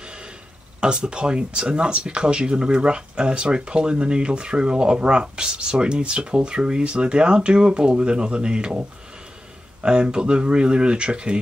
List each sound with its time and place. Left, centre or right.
0.7 s speech: right
9.8 s speech: right